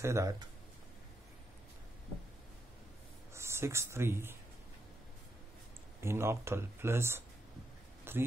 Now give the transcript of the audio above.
Say that 6 3 in octal plus 3.